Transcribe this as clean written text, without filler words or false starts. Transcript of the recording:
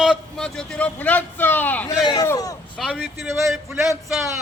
Mahatma Jyotirao फुल्यांचा, Savitribai फुल्यांचा.